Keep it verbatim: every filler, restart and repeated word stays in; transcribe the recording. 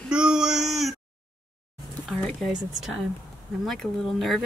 Do it! All right guys, it's time. I'm like a little nervous.